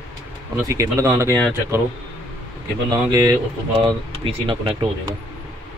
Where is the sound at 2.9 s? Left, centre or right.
Centre.